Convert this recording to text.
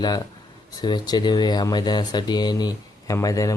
शुभेच्छा देऊया ह्या मैदानासाठी आणि ह्या मैदाना.